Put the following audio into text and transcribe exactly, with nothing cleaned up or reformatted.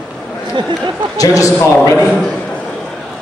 Judges are ready.